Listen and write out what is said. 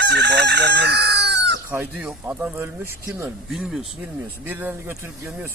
Bazılarının kaydı yok. Adam ölmüş, kim ölmüş? Bilmiyorsun. Bilmiyorsun. Birilerini götürüp gömüyorsun.